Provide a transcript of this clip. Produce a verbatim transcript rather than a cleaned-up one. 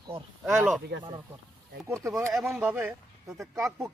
কর। এই ল। ঠিক আছে। করতে পারো এমন ভাবে যাতে কাক।